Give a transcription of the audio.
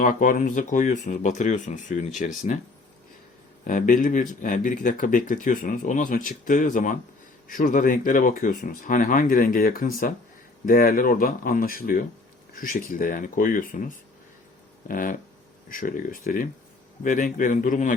Akvaryumunuza koyuyorsunuz, batırıyorsunuz suyun içerisine. Belli bir yani 1-2 dakika bekletiyorsunuz. Ondan sonra çıktığı zaman şurada renklere bakıyorsunuz. Hani hangi renge yakınsa değerler orada anlaşılıyor. Şu şekilde yani koyuyorsunuz. Şöyle göstereyim. Ve renklerin durumuna